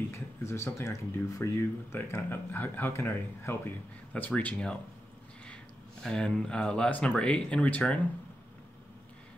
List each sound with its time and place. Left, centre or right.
0.1 s a sound: left
0.7 s speech: left
2.0 s speech: left
4.1 s speech: centre
6.0 s speech: centre